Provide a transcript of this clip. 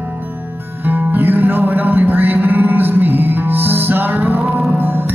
You know it only brings me sorrow.